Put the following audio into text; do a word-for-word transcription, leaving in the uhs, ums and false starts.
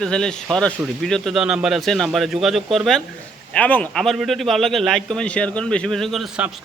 চাইলে সরাসরি ভিডিওতে দেওয়া নাম্বার আছে, নাম্বারে যোগাযোগ করবেন। এবং আমার ভিডিওটি ভালো লাগলে like, comment, share করুন, বেশি বেশি করে সাবস্ক্রাইব।